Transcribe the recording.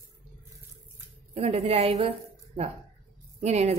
ഇത് കണ്ടോ, ഇതിന്റെ അയവ് ഇതാ ഇങ്ങനെയാണ്.